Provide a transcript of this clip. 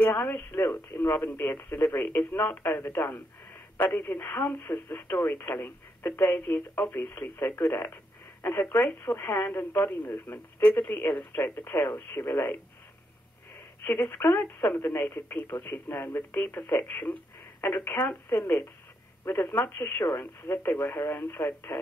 The Irish lilt in Robin Beard's delivery is not overdone, but it enhances the storytelling that Daisy is obviously so good at, and her graceful hand and body movements vividly illustrate the tales she relates. She describes some of the native people she's known with deep affection and recounts their myths with as much assurance as if they were her own folk tales.